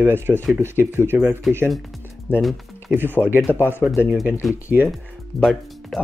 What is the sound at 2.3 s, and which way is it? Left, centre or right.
Speech, right.